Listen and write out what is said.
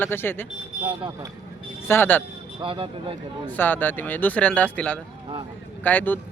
कसे आहे ते? सहा दात. सहा दात. सहा दात जायचं दोन्ही. सहा दात म्हणजे दुसऱ्यांदा असतील आता. हां. काय दूध?